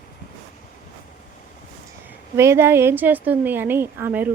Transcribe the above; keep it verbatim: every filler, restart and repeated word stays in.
వేద ఏం చేస్తుంది అని ఆమె.